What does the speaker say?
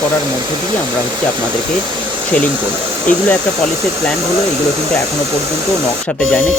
করার মধ্য দিয়ে আমরা হচ্ছে আপনাদেরকে সেলিং করি। এইগুলো একটা পলিসির প্ল্যান হলো, এগুলো কিন্তু এখনও পর্যন্ত নকশাতে যায়নি।